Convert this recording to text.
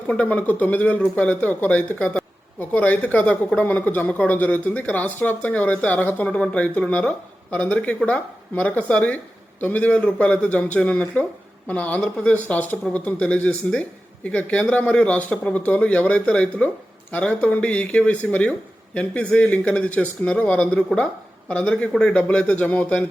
అనుకుంటే మనకు 9,000 రూపాయలు అయితే ఒక్కో రైతు ఖాతాకు కూడా మనకు జమ కావడం జరుగుతుంది. ఇక రాష్ట్ర వ్యాప్తంగా ఎవరైతే అర్హత ఉన్నటువంటి రైతులు ఉన్నారో వారందరికీ కూడా మరొకసారి 9,000 రూపాయలు అయితే జమ చేయనున్నట్లు మన ఆంధ్రప్రదేశ్ రాష్ట్ర ప్రభుత్వం తెలియజేసింది. ఇక కేంద్ర మరియు రాష్ట్ర ప్రభుత్వాలు ఎవరైతే రైతులు అర్హత ఉండి ఈకేవైసీ మరియు ఎన్పిసిఐ లింక్ అనేది చేసుకున్నారో వారందరికీ కూడా ఈ డబ్బులు అయితే జమ అవుతాయని.